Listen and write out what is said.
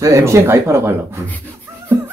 제가 MCN 가입하라고 하려고.